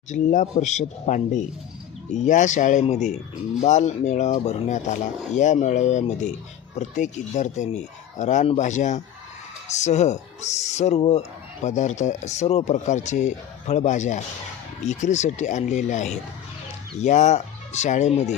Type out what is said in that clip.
जिल्हा परिषद पांडे या शाळेमध्ये बाल मेळावा भरवण्यात आला. या मेळाव्यामध्ये प्रत्येक विद्यार्थ्यांनी रानभाज्यासह सर्व पदार्थ, सर्व प्रकारचे फळभाज्या विक्रीसाठी आणलेल्या आहेत. या शाळेमध्ये.